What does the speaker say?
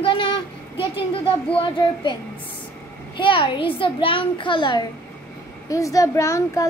Gonna get into the water pens. Here is the brown color. Use the brown color.